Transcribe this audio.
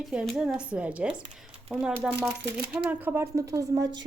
Bebeklerimize nasıl vereceğiz? Onlardan bahsedeyim. Hemen kabartma tozumu açıyorum.